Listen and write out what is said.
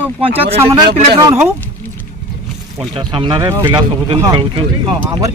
ପଞ୍ଚାୟତ ସାମ୍ନାରେ play ground ହଉ। ପଞ୍ଚାୟତ ସାମ୍ନାରେ ପିଲା ସବୁଦିନ ଖେଳୁଛନ୍ତି। ହଁ, ଆମର।